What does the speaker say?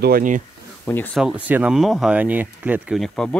Они, у них сена много, клетки у них побольше.